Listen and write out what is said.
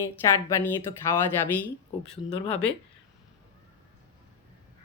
চাট বানিয়ে তো খাওয়া যাবেই খুব সুন্দরভাবে।